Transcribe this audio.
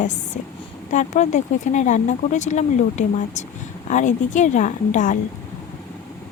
আসছে। তারপর দেখো এখানে রান্না করেছিলাম লোটে মাছ আর এদিকে ডাল।